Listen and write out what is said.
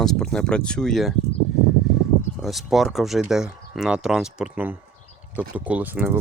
Транспорт не працює. Спарка вже йде на транспортному, тобто колесо не.